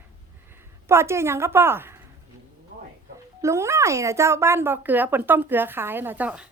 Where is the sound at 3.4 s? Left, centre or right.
Centre.